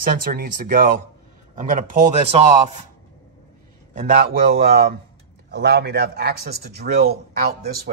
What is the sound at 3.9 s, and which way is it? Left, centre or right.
A man's voice, right.